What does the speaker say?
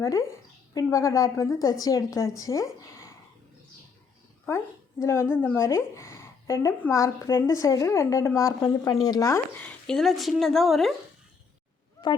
மாதிரி பின்பக்கம் டாட் வந்து தைச்சி எடுத்தாச்சு. இப்போ இதில் வந்து இந்த மாதிரி ரெண்டு மார்க், ரெண்டு சைடும் ரெண்டு ரெண்டு மார்க் வந்து பண்ணிடலாம். இதில் சின்னதாக ஒரு.